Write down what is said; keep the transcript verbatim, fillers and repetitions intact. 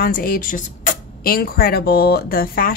Age, just incredible. The fashion.